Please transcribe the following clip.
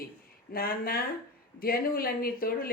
నాన్న, ధేనువులన్నీ తోడు.